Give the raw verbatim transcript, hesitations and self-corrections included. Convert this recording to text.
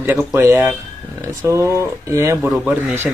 ताका पळयात. सो हें बरोबर न्ही.